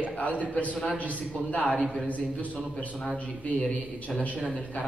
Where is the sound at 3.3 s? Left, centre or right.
Left.